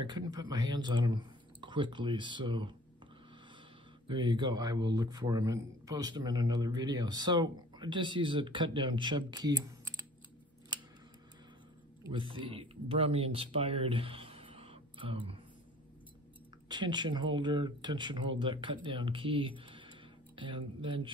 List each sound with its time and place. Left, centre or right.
0.0 s a man's voice: centre
4.1 s a man's voice: centre
12.0 s speech: centre
16.6 s a man's voice: centre